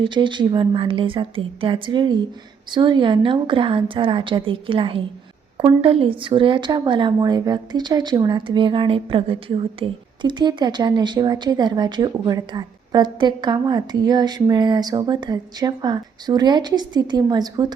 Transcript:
चे जीवन मानले जाते. त्याचवेळी सूर्य नवग्रहांचा राजा देखील आहे. कुंडलीत सूर्याच्या बलामुळे व्यक्तीच्या जीवनात वेगाने प्रगती होते. तिथे त्याच्या नशिबाचे दरवाजे उघडतात. प्रत्येक कामात यश मिळण्यासोबतच जेव्हा सूर्याची स्थिती मजबूत.